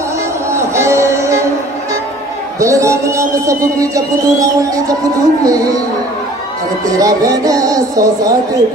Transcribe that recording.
है। बोले राम नाम सब कोई जप दू, रावण ने जप दू कोई, अरे तेरा बहना 160।